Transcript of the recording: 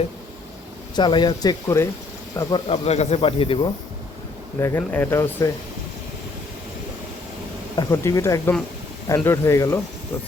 চালাইয়া চেক করে তারপর আপনার কাছে পাঠিয়ে দেব। দেখেন, এটা হচ্ছে এখন টিভিটা একদম অ্যান্ড্রয়েড হয়ে গেল। তো।